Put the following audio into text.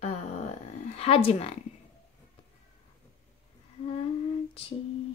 Hajiman. Haji.